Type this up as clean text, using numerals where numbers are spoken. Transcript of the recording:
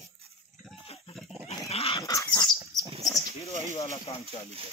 फिर वही वाला काम चालू कर।